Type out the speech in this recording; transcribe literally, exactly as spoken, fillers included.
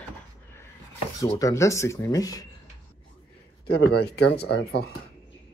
So, dann lässt sich nämlich der Bereich ganz einfach.